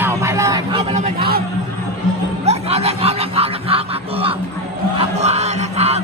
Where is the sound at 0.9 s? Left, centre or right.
Right.